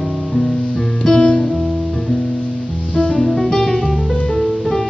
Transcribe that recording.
(no speech)